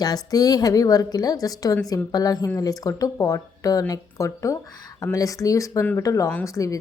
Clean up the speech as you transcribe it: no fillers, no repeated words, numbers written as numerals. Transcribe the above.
ಜಾಸ್ತಿ heavy work ಇಲ್ಲ, just ಒಂದು ಸಿಂಪಲ್ಲಾಗಿ ಹಿಂದೆ ಲೇಸ್ ಕೊಟ್ಟು, ಪಾಟ್ ನೆಕ್ ಕೊಟ್ಟು, ಆಮೇಲೆ ಸ್ಲೀವ್ಸ್ ಬಂದುಬಿಟ್ಟು ಲಾಂಗ್ ಸ್ಲೀವ್.